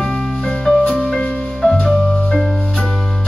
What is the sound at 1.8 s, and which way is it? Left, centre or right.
Music, centre.